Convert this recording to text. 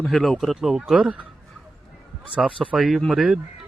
हे लवकरात लवकर साफसफाईमध्ये.